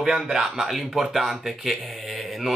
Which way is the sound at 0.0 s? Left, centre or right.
Centre.